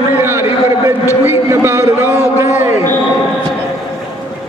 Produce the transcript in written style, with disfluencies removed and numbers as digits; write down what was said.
He would have been tweeting about it all day.